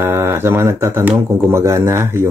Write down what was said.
Sa mga nagtatanong kung gumagana yung